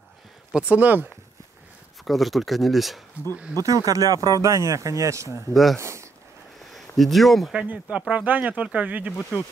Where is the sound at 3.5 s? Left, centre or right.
Right.